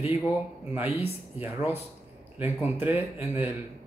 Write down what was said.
Trigo, maíz y arroz. Le encontré en el